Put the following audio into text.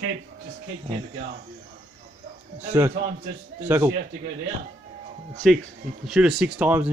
Just keep it going. How many times does she have to go down? 6. You shoot her 6 times.